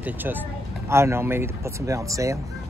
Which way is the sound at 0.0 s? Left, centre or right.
Centre.